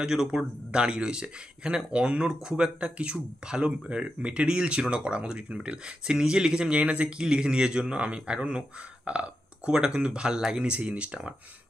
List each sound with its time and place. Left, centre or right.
0.0 s speech: centre